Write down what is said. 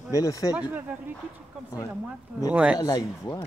Mais le fait. Moi, je vais vers lui tout de suite comme ça, il a moins peur. Mais là, il voit.